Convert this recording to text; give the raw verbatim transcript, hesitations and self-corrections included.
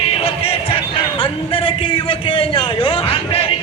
ఒకే చట్టం. అందరికీ ఒకే న్యాయం. అందరికీ.